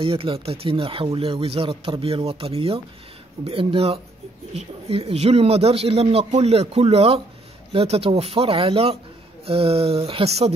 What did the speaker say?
اللي عطيتينا حول وزارة التربية الوطنية، وبأن جل المدارس إن لم نقل كلها لا تتوفر على حصة.